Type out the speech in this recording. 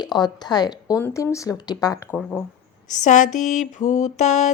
অধ্যায়ের অন্তিম শ্লোকটি পাঠ করব। সদি ভূতা।